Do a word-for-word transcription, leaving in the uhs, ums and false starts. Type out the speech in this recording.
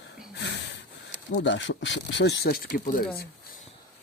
Ну так, да, що- що- щось все ж таки подається.